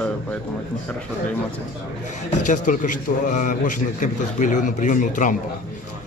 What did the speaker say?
Поэтому это нехорошо для эмоций. Сейчас только что Washington Capitals были на приеме у Трампа.